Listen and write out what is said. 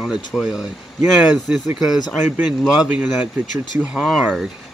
On the toilet. Yes, it's because I've been loving that picture too hard.